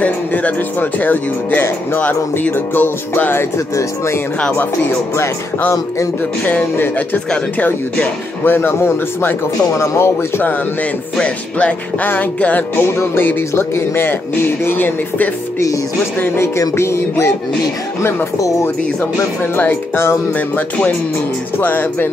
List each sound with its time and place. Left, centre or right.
0.0 s speech: left
3.5 s speech: left
6.4 s music: left
8.5 s speech: left
11.1 s music: left
13.1 s speech: left
16.7 s speech: left
18.6 s speech: left
19.5 s speech: left
20.3 s music: left
21.5 s speech: left